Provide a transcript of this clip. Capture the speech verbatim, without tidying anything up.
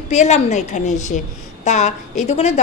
পেলাম না এখানে এসে। তা এই দোকানে।